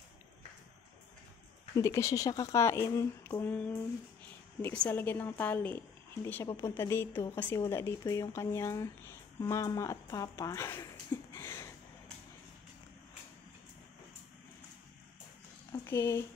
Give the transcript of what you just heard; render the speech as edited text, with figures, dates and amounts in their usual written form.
Hindi kasi siya kakain kung hindi ko siya lagyan ng tali. Hindi siya pupunta dito kasi wala dito yung kanyang mama at papa. Okay.